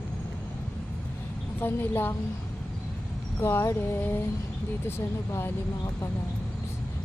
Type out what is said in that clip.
Ang kanilang garden dito sa Nuvali, mga palalabs.